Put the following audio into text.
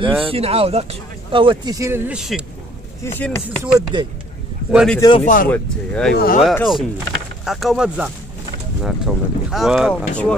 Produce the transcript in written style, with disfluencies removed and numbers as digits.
Lccin ɛawed, aqa wa tisin n lccin. Tisin n swadday. Wanita d afarran. Aywa, wa. Aqa-wem ad tẓar. Aqa-wem الإخوان، aqa-wem